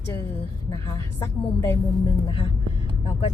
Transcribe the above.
เจอนะคะ สักมุมใดมุมหนึ่งนะคะ เราก็